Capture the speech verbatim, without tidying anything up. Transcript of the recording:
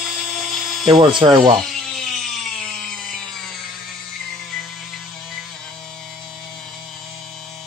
It works very well.